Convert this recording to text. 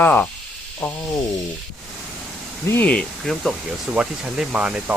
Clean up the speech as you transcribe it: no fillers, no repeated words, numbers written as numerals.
โอ้ นี่คือน้ำตกเหวสุวัตที่ฉันได้มาในต